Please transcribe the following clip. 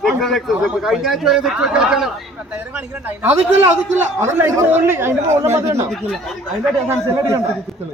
കഴിഞ്ഞ ആഴ്ച വരെ. അതിക്കില്ല, അതിക്കില്ല. അതല്ല, അതിന്റെ മുകളിൽ അതിന്റെ.